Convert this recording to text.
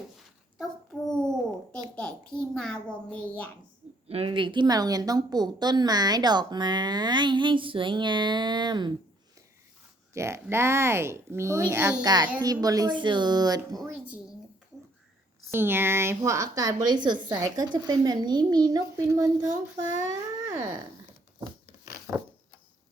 ต้องปลูกเด็กๆที่มาโรงเรียน เด็กที่มาโรงเรียนต้องปลูกต้นไม้ดอกไม้ให้สวยงาม จะได้มีอากาศที่บริสุทธิ์ ผู้หญิง นี่ไงพออากาศบริสุทธิ์ใสก็จะเป็นแบบนี้มีนกบินบนท้องฟ้า